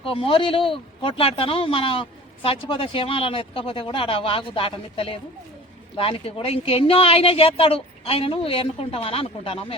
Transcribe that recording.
మోరీలు కొట్లాడతాను, మనం చచ్చిపోతే క్షేమాలను ఎత్తుకపోతే కూడా ఆడ వాగు దాటనిత్తలేదు. దానికి కూడా ఇంకెన్నో ఆయనే చేస్తాడు, ఆయనను ఎన్నుకుంటామని అనుకుంటాను మేము.